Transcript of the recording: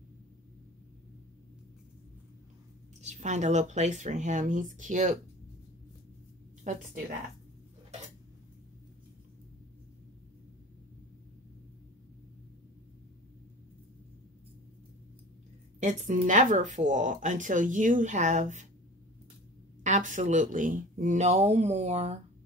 Should find a little place for him. He's cute. Let's do that. It's never full until you have absolutely no more